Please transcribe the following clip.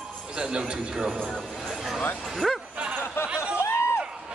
Where's that no-tooth girl? What?